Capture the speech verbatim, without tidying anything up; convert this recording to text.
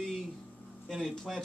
Be in a plant.